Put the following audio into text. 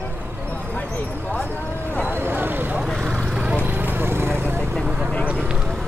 Photo निकालेर देखते हैं।